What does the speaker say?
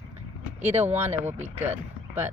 Either one, it will be good. But